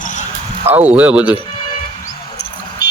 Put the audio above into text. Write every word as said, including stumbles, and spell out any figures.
આવું હે બધું.